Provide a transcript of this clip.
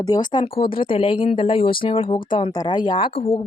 ದೇವಸ್ಥಾನಕ್ಕೆ ಹೋದ್ರೆ ತಲೆಗಿಂದೆಲ್ಲ ಯೋಚನೆಗಳು ಹೋಗ್ತಾವ ಅಂತಾರ. ಯಾಕೆ ಹೋಗಿ.